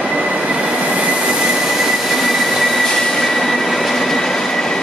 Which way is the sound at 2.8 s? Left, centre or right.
Centre.